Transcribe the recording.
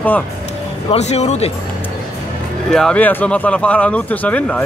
Á það. Valsigur úti? Já, við ætlum allan að fara þarna út til þess að vinna.